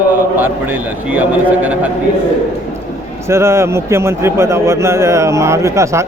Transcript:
पार पडेल अशी आम्हाला सगळ्यांना खात्री आहे. सर, मुख्यमंत्रीपदावरनं महाविकास.